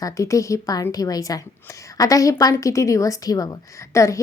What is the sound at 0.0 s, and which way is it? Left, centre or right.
A woman's voice, left.